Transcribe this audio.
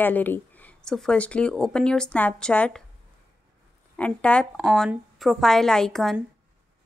Gallery. So firstly, open your Snapchat and tap on profile icon.